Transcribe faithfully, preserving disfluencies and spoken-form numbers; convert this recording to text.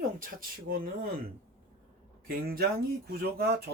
차치고는 굉장히 구조가 좋.